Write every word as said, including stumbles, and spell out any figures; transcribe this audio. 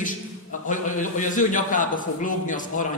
is, hogy az ő nyakába fog lógni az arany.